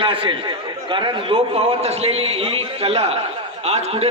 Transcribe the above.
असेल, कारण लोप पावत असलेली ही कला आज कुठे.